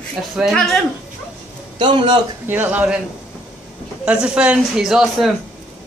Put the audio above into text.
A friend. Callum. Don't look, you're not allowed in. That's a friend, he's awesome.